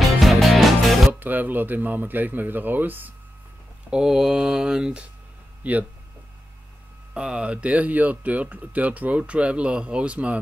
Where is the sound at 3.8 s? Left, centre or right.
Centre.